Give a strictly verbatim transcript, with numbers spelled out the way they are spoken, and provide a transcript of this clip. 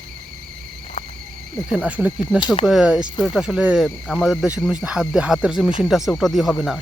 দেখেন আসলে কীটনাশক স্প্রেটা আসলে আমাদের দেশের মেশিন, হাত দিয়ে, হাতের যে মেশিনটা আছে ওটা দিয়ে হবে না।